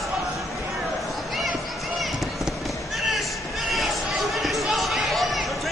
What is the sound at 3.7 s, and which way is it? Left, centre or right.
Basketball bounce, centre.